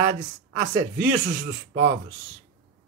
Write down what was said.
A serviços dos povos.